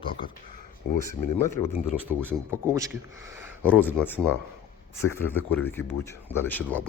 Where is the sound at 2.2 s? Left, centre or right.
Centre.